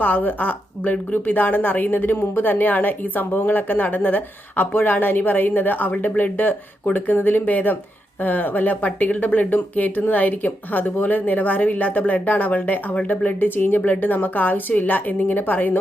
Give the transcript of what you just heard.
ആ blood group ഇതാണെന്ന് അറിയുന്നതിന് മുമ്പ് തന്നെയാണ് ഈ സംഭവങ്ങളൊക്കെ നടന്നത്. അപ്പോഴാണ് അനി പറയുന്നത് അവളുടെ ബ്ലഡ് കൊടുക്കുന്നതിലും ഭേദം വല്ല പട്ടികളുടെ ബ്ലഡും കയറ്റുന്നതായിരിക്കും, അതുപോലെ നിലവാരമില്ലാത്ത ബ്ലഡാണ് അവളുടെ ബ്ലഡ്, ചീഞ്ഞ ബ്ലഡ് നമുക്ക് ആവശ്യമില്ല എന്നിങ്ങനെ പറയുന്നു.